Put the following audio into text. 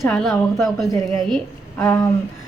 చాలా అవకతవకలు జరిగాయి.